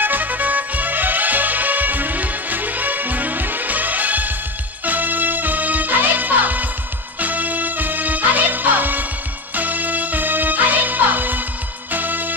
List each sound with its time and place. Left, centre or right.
0.0 s music: right